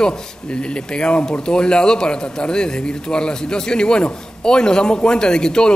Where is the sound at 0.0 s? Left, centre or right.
Centre.